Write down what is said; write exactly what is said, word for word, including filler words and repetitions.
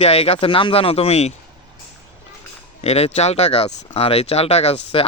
এই গাছের নাম জানো তুমি? এটা চালটা গাছ। আর এই চালটা গাছ।